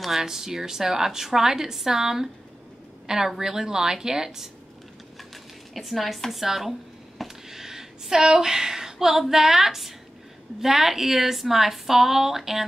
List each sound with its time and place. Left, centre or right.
0.2 s a woman's voice: centre
3.3 s a woman's voice: centre
5.3 s a sound: centre
6.4 s a woman's voice: centre
7.4 s a sound: centre
8.9 s a woman's voice: centre